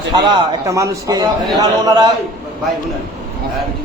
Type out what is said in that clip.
সারা একটা মানুষকে, কারণ ওনারা ভাই শুনেন।